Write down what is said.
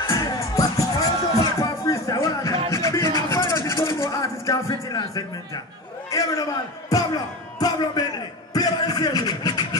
Freestyle, what I mean? I find out the more artists can fit in that segment. Here we go, man. Pablo Bentley. Play by the same.